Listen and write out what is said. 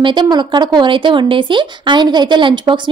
అయితే ములక్కాడ కూర అయితే వండేసి ఆయనకైతే లంచ్ బాక్స్.